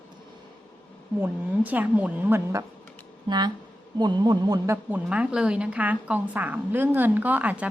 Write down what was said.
หมุนเชียหมุนเหมือนแบบ นะ หมุนหมุนหมุนแบบหมุนมากเลยนะคะ กองสามเรื่องเงินก็อาจจะ